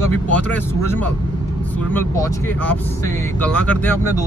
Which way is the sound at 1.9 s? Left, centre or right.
Centre.